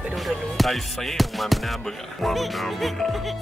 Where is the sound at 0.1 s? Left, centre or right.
Centre.